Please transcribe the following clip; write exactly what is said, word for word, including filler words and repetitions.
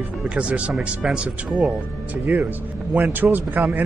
because there's some expensive tool to use. When tools become